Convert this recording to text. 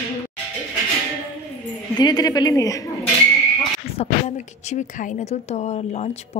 ଧୀରେ ଧୀରେ ପେଲି ନେଇଯା। ସକାଳେ ଆମେ କିଛି ବି ଖାଇନଥିଲୁ, ତ ଲଞ୍ଚ।